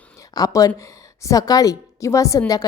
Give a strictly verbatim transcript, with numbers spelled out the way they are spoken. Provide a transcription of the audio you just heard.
आपण सकाळी किंवा संध्याकाळी.